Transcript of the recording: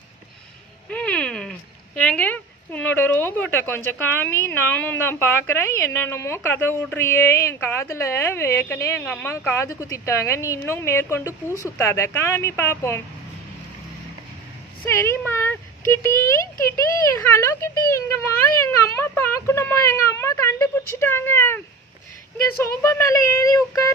ஏங்க உன்னோட ரோபோட்டை கொஞ்சம் காமி, நானும் தான் பார்க்குறேன். என்னென்னமோ கதை விட்றியே, என் காதில் ஏற்கனவே எங்கள் அம்மா காது குத்திட்டாங்க, நீ இன்னும் மேற்கொண்டு பூ சுத்தாத, காமி பார்ப்போம். சரிம்மா. கிட்டி கிட்டி, ஹலோ கிட்டி, இங்கே வா, எங்கள் அம்மா பார்க்கணுமா, எங்கள் அம்மா கண்டுபிடிச்சிட்டாங்க. இங்கே சோபா மேலே ஏறி உட்காரு.